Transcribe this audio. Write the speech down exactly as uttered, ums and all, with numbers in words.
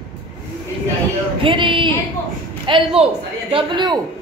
फिर ई, elbow, W.